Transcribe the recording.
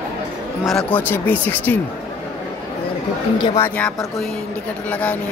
हमारा कोच है B16 और 15 के बाद यहाँ पर कोई इंडिकेटर लगा नहीं।